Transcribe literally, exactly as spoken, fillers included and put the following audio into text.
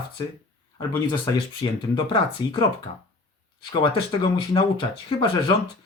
Albo nie zostajesz przyjętym do pracy i kropka. Szkoła też tego musi nauczać, chyba że rząd.